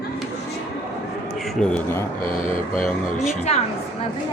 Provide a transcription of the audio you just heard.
Şurada da bayanlar için. Camisi'nin adı ne?